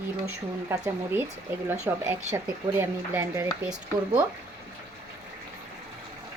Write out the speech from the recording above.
রসুন, কাঁচামরিচ এগুলো সব একসাথে করে আমি ব্লেন্ডারে পেস্ট করব।